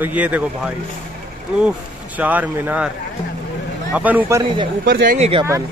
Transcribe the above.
तो ये देखो भाई, उफ, चार मीनार। अपन ऊपर नहीं जाए, ऊपर जाएंगे क्या अपन?